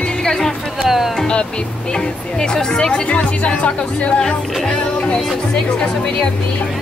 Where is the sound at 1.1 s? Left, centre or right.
Left.